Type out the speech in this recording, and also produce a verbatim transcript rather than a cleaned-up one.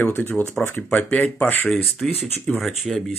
Вот эти вот справки по пять, по шесть тысяч, и врачи объясняют.